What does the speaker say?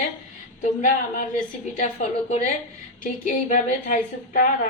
তোমরা আমার রেসিপিটা ফলো করে ঠিক এইভাবে থাই স্যুপটা।